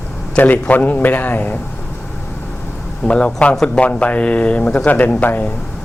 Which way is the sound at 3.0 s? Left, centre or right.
Centre.